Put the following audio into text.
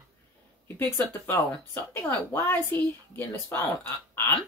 He picks up the phone. So I'm thinking, like, why is he getting his phone? I'm